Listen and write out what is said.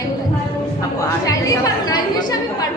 চাইলেই পারবো না, আমি হিসাবে পারবো।